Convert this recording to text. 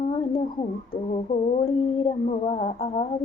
હું તો હોળી રમવા આવી.